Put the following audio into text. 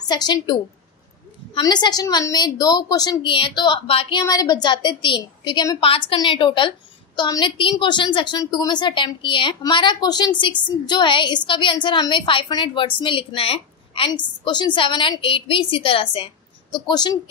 Section 2, हमने section 1 में 2 question किए हैं, तो बाकी हमारे बच जाते हैं 3, क्योंकि हमें 5 करने हैं टोटल। तो हमने 3 क्वेश्चन सेक्शन 2 में से अटेम्प्ट किए हैं। हमारा क्वेश्चन 6 जो है इसका भी आंसर हमें 500 वर्ड्स में लिखना है and question 7 and 8 भी इसी तरह से है। तो क्वेश्चन